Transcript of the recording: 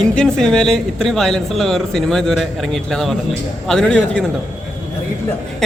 Indian സിനിമയിൽ ഇത്രയും violence ഉള്ള വേറൊരു സിനിമ ഇതുവരെ ഇറങ്ങിയിട്ടില്ല എന്ന് പറഞ്ഞിട്ടില്ലേ? അതിനോട് യോജിക്കുന്നുണ്ടോ? ഇറങ്ങിയിട്ടില്ല.